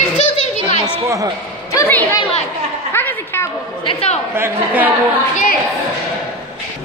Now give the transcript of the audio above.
There's two things you like. Score hunt. Two things I like. Packers and Cowboys. That's all. Packers and Cowboys? Yes.